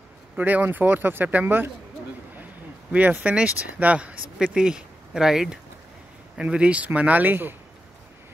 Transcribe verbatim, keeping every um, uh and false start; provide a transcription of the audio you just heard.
Today on fourth of September, we have finished the Spiti ride and we reached Manali.